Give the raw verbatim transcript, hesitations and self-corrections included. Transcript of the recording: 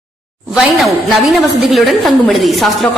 வைணவ் நவீன வசதிகளுடன் தங்கும் விடுதி சாஸ்திரா.